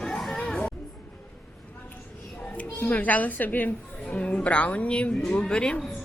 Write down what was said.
Ми взяли собі брауні, blueberry.